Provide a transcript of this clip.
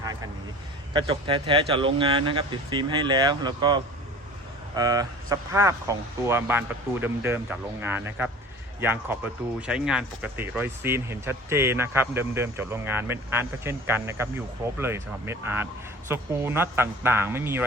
คันนี้ กระจกแท้ๆจากโรงงานนะครับ ติดฟิล์มให้แล้ว แล้วก็ สภาพของตัวบานประตูเดิมๆจากโรงงานนะครับยางขอบประตูใช้งานปกติรอยซีลเห็นชัดเจนนะครับ เดิมๆจากโรงงานเม็ดอาร์ตก็เช่นกันนะครับ อยู่ครบเลยสำหรับเม็ดอาร์ตสกรูน็อตต่างๆ ไม่มีรอย